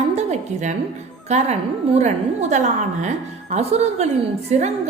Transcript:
தந்தவக்கிரன், கரன், முரண் முதலான அசுரர்களின் சிரங்கள்.